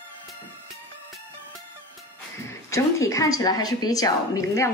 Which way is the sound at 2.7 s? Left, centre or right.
Centre.